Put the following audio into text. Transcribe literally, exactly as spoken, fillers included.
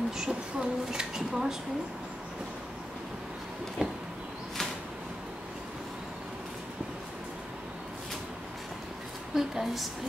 Should follow. Wait guys, I